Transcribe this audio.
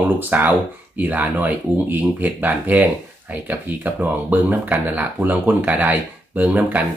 ลูกสาวอีหลาน้อยอุ๋งอิ๋งเพชรบ้านแพงให้กับพี่กับน้องเบิ่งน้ำกันนั่นละผู้ลังคนกาไดเบิ่งน้ำกัน